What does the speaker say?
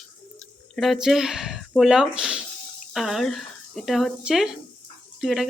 এটা হচ্ছে পোলাও, আর এটা হচ্ছে, তুই এটাকে।